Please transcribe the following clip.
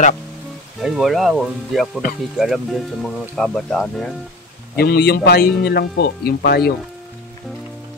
Ay wala, oh, hindi ako nakikialam dyan sa mga kabataan na yan. Yung payo niyo lang po, yung payo.